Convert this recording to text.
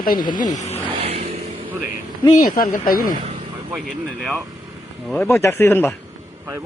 ไปนี่เห็นอยู่นี่ ผู้ใด นี่สั้นกันไปอยู่นี่ ข่อยบ่เห็นเลยแล้ว โอ้ยบ่จักซื้อเพิ่นบ่ ข่อย